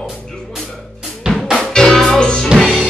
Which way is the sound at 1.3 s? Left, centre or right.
Centre.